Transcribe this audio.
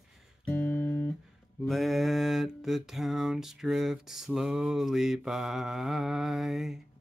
Let the towns drift slowly by.